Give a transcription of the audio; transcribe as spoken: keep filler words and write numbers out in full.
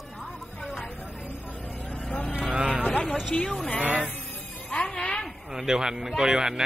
À, đó nhỏ xíu nè. À, điều hành, cô điều hành.